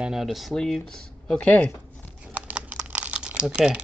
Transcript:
Ran out of sleeves. Okay. Okay.